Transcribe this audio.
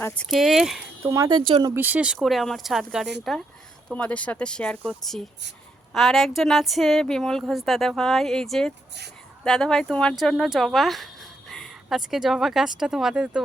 আজকে তোমাদের জন্য বিশেষ করে আমার ছাদ গার্ডেনটা তোমাদের সাথে শেয়ার করছি। আর একজন আছে বিমল ঘোষ দাদা ভাই, এই যে দাদা ভাই তোমার জন্য জবা, আজকে জবা গাছটা তোমাদের।